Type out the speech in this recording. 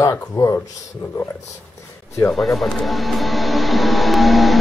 Dark Worlds называется. Все, пока-пока.